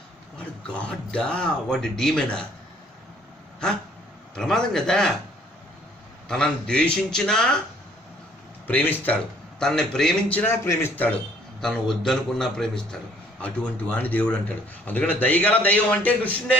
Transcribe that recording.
వాడు గాడ్డా, వాడు డీమెనా? ప్రమాదం కదా. తనని ద్వేషించినా ప్రేమిస్తాడు, తనని ప్రేమించినా ప్రేమిస్తాడు, తను వద్దనుకున్నా ప్రేమిస్తాడు. అటువంటి వాడిని దేవుడు అంటాడు. అందుకని దయగల దైవం అంటే కృష్ణుడే.